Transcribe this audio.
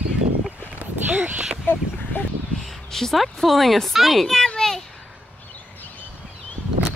She's like falling asleep.